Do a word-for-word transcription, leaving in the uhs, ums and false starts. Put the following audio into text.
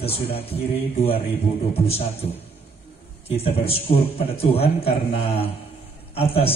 Kita sudah akhiri dua ribu dua puluh satu. Kita bersyukur kepada Tuhan karena atas